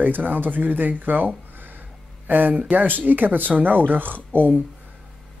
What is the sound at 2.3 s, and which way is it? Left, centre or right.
Speech, right.